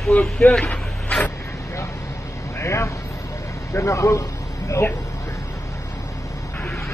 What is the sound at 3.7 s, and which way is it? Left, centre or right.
Speech, left.